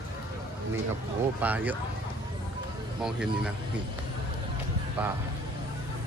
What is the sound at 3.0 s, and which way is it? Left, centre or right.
Speech, centre.